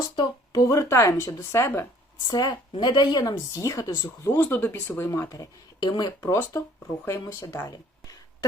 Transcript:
Просто повертаємося до себе, це не дає нам з'їхати з глузду до бісової матері, і ми просто рухаємося далі.